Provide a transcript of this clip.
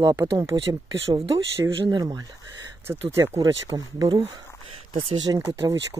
А потім пішов дощ, і вже нормально. Це тут я курочкам беру та свіженьку травичку.